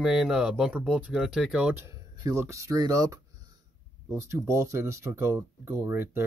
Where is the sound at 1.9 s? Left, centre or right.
Right.